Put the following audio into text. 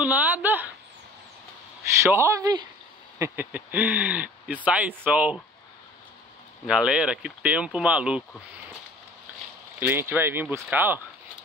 Do nada, chove e sai sol. Galera, que tempo maluco. O cliente vai vir buscar, ó.